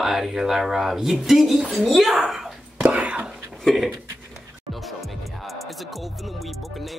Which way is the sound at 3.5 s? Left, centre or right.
Centre.